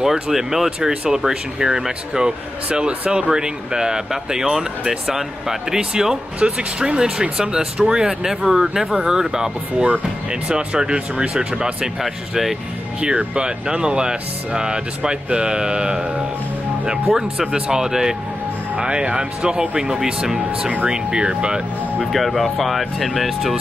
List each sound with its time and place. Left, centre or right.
0.0 s speech: centre
12.0 s speech: centre
13.0 s speech: right
22.1 s speech: centre